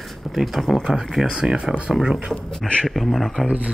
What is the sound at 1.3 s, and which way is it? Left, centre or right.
Speech, centre.